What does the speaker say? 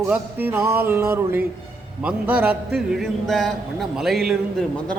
முகத்தினால் அருளி மந்தரத்து இழிந்த மலையிலிருந்து, மந்தரம்.